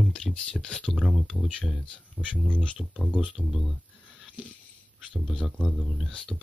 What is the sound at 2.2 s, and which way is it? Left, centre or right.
Speech, left.